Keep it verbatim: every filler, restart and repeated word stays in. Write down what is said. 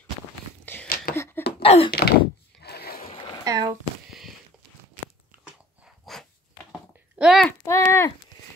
Ow. Ah, ah.